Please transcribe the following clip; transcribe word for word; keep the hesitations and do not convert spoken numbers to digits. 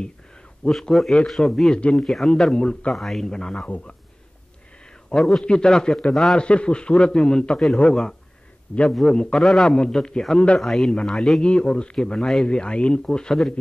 उसको एक सौ बीस दिन के अंदर मुल्क का आइन बनाना होगा और उसकी तरफ इक़्तिदार सिर्फ उस सूरत में मुंतकिल होगा जब वो मुकर्ररा मुद्दत के अंदर आइन बना लेगी और उसके बनाए हुए आइन को सदर की।